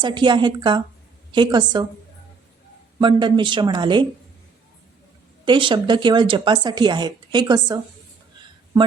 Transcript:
साठी आहेत का? हे कसं? मंडन मिश्र म्हणाले, ते शब्द केवळ जपासाठी आहेत. हे कसं?